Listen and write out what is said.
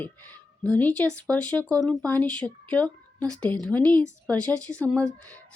ध्वनीचे स्पर्श करून पाहणे शक्य नसते. ध्वनी स्पर्शाची समज.